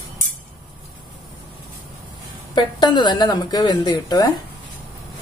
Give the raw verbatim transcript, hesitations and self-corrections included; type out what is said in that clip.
പെട്ടെന്ന് തന്നെ നമുക്ക് വെന്ത് കിട്ടുവേ.